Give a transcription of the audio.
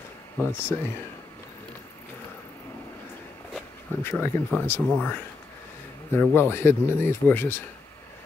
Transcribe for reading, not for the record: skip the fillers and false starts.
Let's see. I'm sure I can find some more. They're well hidden in these bushes.